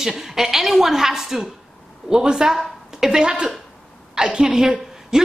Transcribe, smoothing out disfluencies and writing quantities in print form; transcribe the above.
And anyone has to, what was that? If they have to, I can't hear. You're